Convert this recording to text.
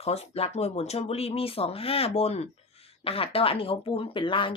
ของหลักหน่วยบนชลบุรีมี25บน นะคะ แต่ว่าอันนี้ของปูมันเป็นล่าง